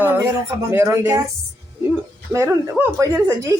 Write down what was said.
Meron ka bang Meron din. Gcash? Meron, oh, pwede rin sa G.